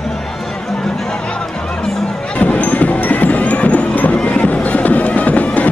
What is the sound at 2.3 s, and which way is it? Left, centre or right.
Music, left.